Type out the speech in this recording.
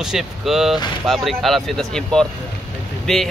Eksklusif ke pabrik alat fitness impor.